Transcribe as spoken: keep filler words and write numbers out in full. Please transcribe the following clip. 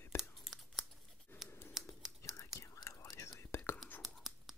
Épais. Hein. Il y en a qui aimeraient avoir les cheveux épais comme vous. Hein.